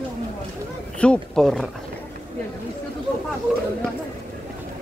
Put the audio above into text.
Super.